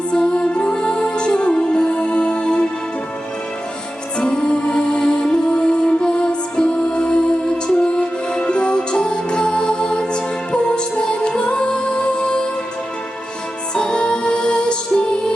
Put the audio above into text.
Zagrożą nam. Chcemy bezpiecznie doczekać późnych lat. Ześlij.